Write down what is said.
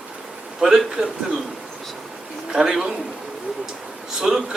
பெருக்கத்தில் கனிவும் சுருக்க.